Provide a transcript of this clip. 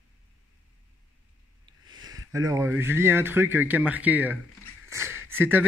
Alors, je lis un truc qui a marqué. C'est avec